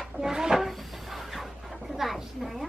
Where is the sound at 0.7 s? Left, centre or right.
Centre.